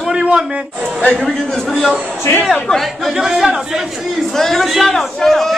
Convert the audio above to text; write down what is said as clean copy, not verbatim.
21, man. Hey, can we get this video? Yeah, of course. Yo, give a shout out. Give a shout out. Shout out.